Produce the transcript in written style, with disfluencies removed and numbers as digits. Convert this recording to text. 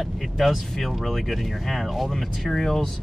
It does feel really good in your hand. All the materials.